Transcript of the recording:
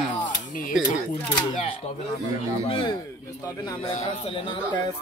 Me, Disturbing American Selena.